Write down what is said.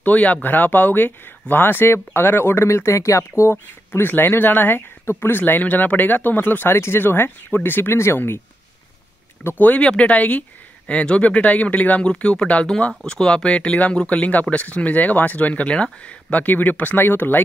तो ही आप घर आ पाओगे। वहाँ से अगर ऑर्डर मिलते हैं कि आपको पुलिस लाइन में जाना है तो पुलिस लाइन में जाना पड़ेगा। तो मतलब सारी चीज़ें जो हैं वो डिसिप्लिन से होंगी। तो कोई भी अपडेट आएगी, जो भी अपडेट आएगी मैं टेलीग्राम ग्रुप के ऊपर डाल दूंगा, उसको आप टेलीग्राम ग्रुप का लिंक आपको डिस्क्रिप्शन मिल जाएगा, वहाँ से ज्वाइन कर लेना। बाकी वीडियो पसंद आई हो तो लाइक।